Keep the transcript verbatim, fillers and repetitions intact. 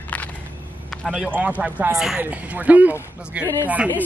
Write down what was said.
I know your arm probably tired already. What you work out for? Let's get it. Come on.